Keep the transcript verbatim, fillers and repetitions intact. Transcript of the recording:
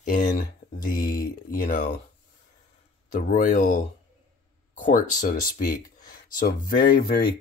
in the, you know, the royal court, so to speak. So very, very